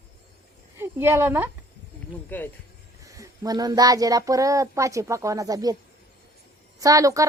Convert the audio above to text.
गेला ना. मग काय? म्हणून दाजेला परत पाची पकवानाचा बेत चालू करा.